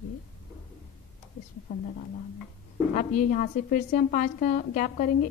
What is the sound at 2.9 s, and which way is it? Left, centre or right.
A woman's voice, left.